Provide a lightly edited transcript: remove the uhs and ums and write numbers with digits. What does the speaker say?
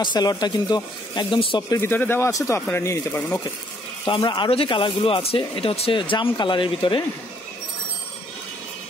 সালোয়ারটা কিন্তু একদম সফটের ভিতরে দেওয়া আছে, তো আপনারা নিয়ে নিতে পারবেন। ওকে, তো আমরা আরও যে কালারগুলো আছে, এটা হচ্ছে জাম কালারের ভিতরে।